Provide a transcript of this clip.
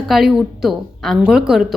सकाळी उठतो, आंघोळ करतो.